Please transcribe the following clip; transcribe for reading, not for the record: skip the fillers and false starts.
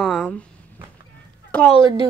Call of Duty.